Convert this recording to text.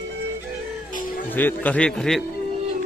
Ka hriet, ka hriet, ka hriet.